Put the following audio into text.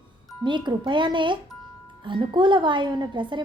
మీ కృపయనే అనుకూల వాయువును.